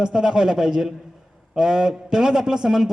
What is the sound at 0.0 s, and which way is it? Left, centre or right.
A man's voice, centre.